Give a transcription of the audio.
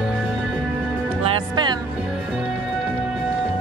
Last spin.